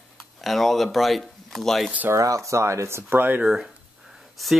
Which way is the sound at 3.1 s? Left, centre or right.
Right.